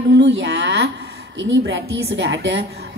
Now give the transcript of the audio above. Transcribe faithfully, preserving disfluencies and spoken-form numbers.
Dulu ya. Ini berarti sudah ada.